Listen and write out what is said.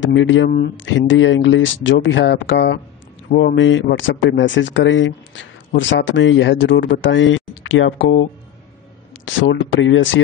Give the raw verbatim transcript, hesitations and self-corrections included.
Medium Hindi या English जो भी है आपका, वो हमें व्हाट्सएप पे मैसेज करें और साथ में यह ज़रूर बताएं कि आपको सोल्ड प्रीवियस।